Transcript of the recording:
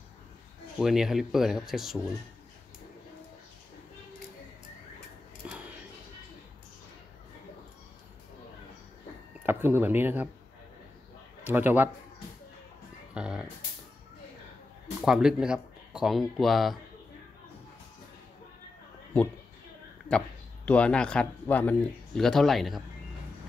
เวอร์เนียร์คาลิปเปอร์นะครับเซต0จับเครื่องมือแบบนี้นะครับ เราจะวัด ความลึกนะครับของตัว หมุด กับตัวหน้าคัดว่ามันเหลือเท่าไหร่นะครับ